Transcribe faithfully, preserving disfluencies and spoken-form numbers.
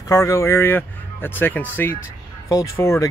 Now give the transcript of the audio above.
Cargo area, that second seat folds forward.